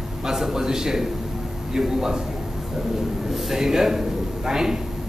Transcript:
Masa position dia berubah sikit. Sehingga line.